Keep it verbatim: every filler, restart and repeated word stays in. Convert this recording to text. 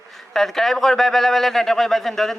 Subscribe করবা, বেলা বেলা নাটক কইবা সুন্দর।